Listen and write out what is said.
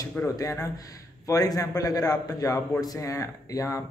पर होते हैं ना, फॉर एग्जांपल अगर आप पंजाब बोर्ड से हैं या।